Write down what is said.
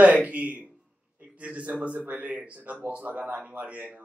है कि 31 दिसंबर से पहले सेटअप बॉक्स लगाना अनिवार्य है ना।